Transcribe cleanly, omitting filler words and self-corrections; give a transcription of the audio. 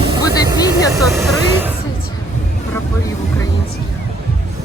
Буде піднято 30 прапорів українських.